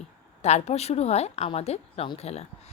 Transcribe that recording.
তারপর শুরু হয় আমাদের রং খেলা।